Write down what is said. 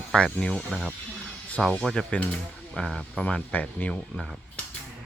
8 นิ้วนะครับ เสาก็จะเป็น ประมาณ 8 นิ้วนะครับ